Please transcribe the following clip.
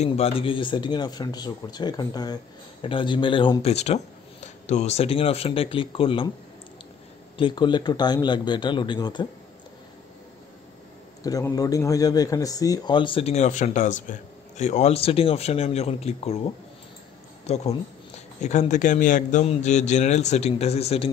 বাঁদিকে যে সেটিংয়ের অপশানটা শো করছে, এখানটায় এটা জিমেলের হোম পেজটা। তো সেটিংয়ের অপশানটায় ক্লিক করলাম। ক্লিক করলে একটু টাইম লাগবে এটা লোডিং হতে। তো যখন লোডিং হয়ে যাবে, এখানে সি অল সেটিংয়ের অপশানটা আসবে। এই অল সেটিং অপশানে আমি যখন ক্লিক করব, তখন এখান থেকে আমি একদম যে জেনারেল সেটিংটা, সেই সেটিং।